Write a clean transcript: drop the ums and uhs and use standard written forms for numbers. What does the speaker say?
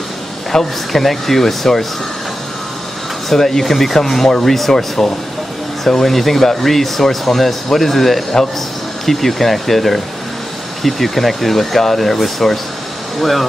Helps connect you with Source so that you can become more resourceful. So when you think about resourcefulness, what is it that helps keep you connected or keep you connected with God or with Source? Well,